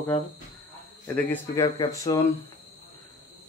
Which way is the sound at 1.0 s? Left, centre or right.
Centre.